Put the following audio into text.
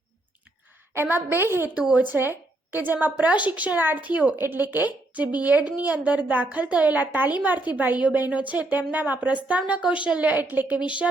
એમાં બે હેતુઓ છે કે જેમાં પ્રશિક્ષણાર્થીઓ, એટલે કે જે બીએડની અંદર દાખલ થયેલા તાલીમાર્થી ભાઈઓ બહેનો છે, તેમનામાં પ્રસ્તાવના કૌશલ્ય એટલે કે વિષય.